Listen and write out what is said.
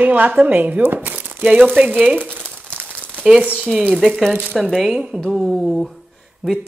Tem lá também, viu? E aí eu peguei este decante também do